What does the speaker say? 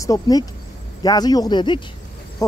Стопник gazi yo'q dedik.